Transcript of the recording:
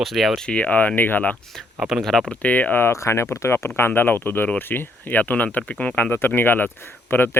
यावर्षी निघाला. आपण घरापुरते खाण्यापुरतं आपण कांदा लावतो दरवर्षी. यातून आंतरपीक म्हणून कांदा तर निघालाच, परत.